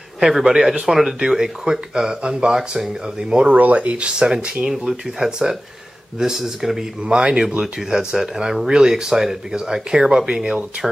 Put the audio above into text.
Hey everybody, I just wanted to do a quick unboxing of the Motorola H17 Bluetooth headset. This is going to be my new Bluetooth headset, and I'm really excited because I care about being able to turn